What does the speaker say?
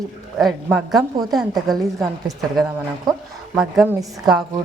మగ్గం పోతే అంత గలీజ్గా అనిపిస్తుంది కదా మనకు. మగ్గం మిస్ కాకూడదు.